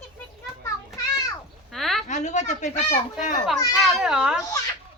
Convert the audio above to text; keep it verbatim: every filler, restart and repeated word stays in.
เป็นกระป๋องข้าว ฮะ อ่ะหรือว่าจะเป็นกระป๋องข้าว กระป๋องข้าวด้วยเหรอ